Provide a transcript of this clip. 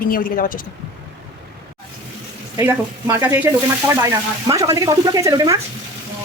নিয়ে ওইদিকে যাওয়ার চেষ্টা। এই দেখো, মার কাছে এসে লোটে মাছ খাবার বায়না। মা সকাল থেকে কত টুকরো খেয়েছে লোটে মাছ?